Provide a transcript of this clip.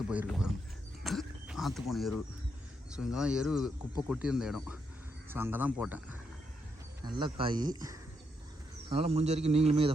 போயிருக்கு பாருங்க, ஆற்று போன எருவு. ஸோ இங்கே தான் எருவு குப்பை கொட்டியிருந்த இடம். ஸோ அங்கே தான் போட்டேன். நல்ல காய். அதனால் முடிஞ்ச வரைக்கும் நீங்களுமே இதை.